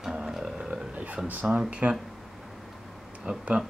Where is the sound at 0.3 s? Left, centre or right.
Centre.